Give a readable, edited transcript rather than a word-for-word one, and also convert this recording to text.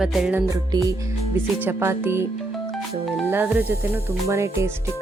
ತೆಳ್ಳನ್ ರೊಟ್ಟಿ, ಬಿಸಿ ಚಪಾತಿ, ಸೊ ಎಲ್ಲದರ ಜೊತೆನೂ ತುಂಬಾ ಟೇಸ್ಟಿ.